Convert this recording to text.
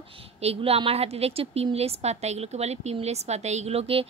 এগুলো আমার হাতে দেখছো পিমলেস পাতা, এগুলোকে বলে পিমলেস পাতা। এইগুলোকে।